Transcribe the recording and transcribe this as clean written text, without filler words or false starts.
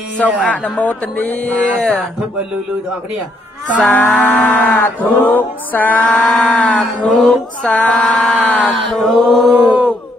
សូមអនុមោទនា សាធុឲ្យលឺលឺទាំងអស់គ្នា សាធុ សាធុ សាធុ។